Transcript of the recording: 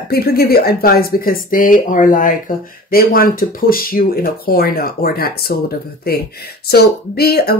People give you advice because they are like, they want to push you in a corner or that sort of a thing. So be